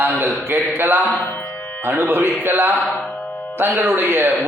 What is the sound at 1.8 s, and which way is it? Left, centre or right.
A man's voice, right.